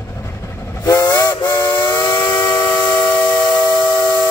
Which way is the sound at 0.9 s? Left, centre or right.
Left.